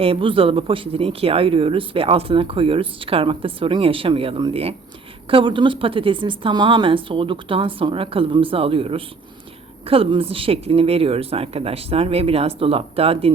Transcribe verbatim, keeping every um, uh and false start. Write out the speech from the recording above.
E, buzdolabı poşetini ikiye ayırıyoruz ve altına koyuyoruz. Çıkarmakta sorun yaşamayalım diye. Kavurduğumuz patatesimiz tamamen soğuduktan sonra kalıbımızı alıyoruz. Kalıbımızın şeklini veriyoruz arkadaşlar ve biraz dolapta dinleniyoruz.